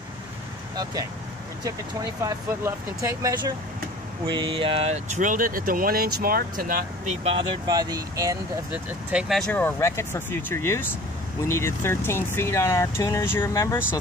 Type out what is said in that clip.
Okay, we took a 25-foot Lufkin tape measure. We drilled it at the 1-inch mark to not be bothered by the end of the tape measure or wreck it for future use. We needed 13 feet on our tuners, you remember, so